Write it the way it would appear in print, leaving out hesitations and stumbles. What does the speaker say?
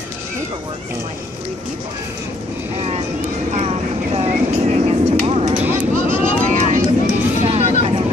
Paperwork from like three people. And the meeting is tomorrow. And he said, I don't